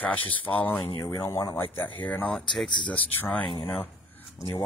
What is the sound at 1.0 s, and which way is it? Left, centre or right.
Speech, left.